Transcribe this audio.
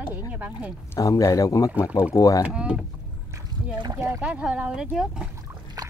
Vậy nghe bạn Hiền. À, không gầy đâu có mất mặt bầu cua hả? Ừ. Bây giờ em chơi cái thơ lâu đó trước.